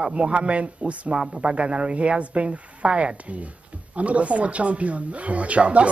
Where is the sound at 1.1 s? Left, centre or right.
Right.